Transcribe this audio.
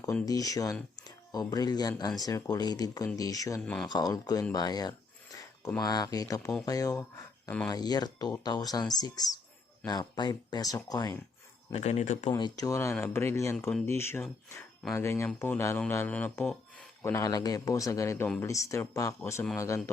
Condition o brilliant uncirculated condition, mga ka-old coin buyer. Kung makakita po kayo ng mga year 2006 na 5 peso coin na ganito pong itsura na brilliant condition, mga ganyan po, lalong lalo na po kung nakalagay po sa ganitong blister pack o sa mga ganito.